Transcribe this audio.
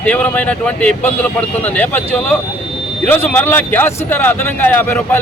తీవ్రమైనటువంటి ఇబ్బందులు పడుతున్న నేపథ్యంలో ఈరోజు మరలా గ్యాస్ ధర అదనంగా 50 రూపాయలు.